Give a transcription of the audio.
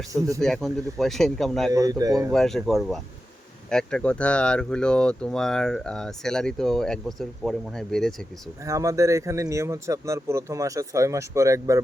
চলতে, তো এখন যদি পয়সা ইনকাম না করো তো কোন বয়সে করবা? একটা কথা। আর হলো তোমার স্যালারি তো এক বছর পরে মনে হয় বেড়েছে কিছু। হ্যাঁ, আমাদের এখানে নিয়ম হচ্ছে আপনার প্রথম আসা 6 মাস পর একবার।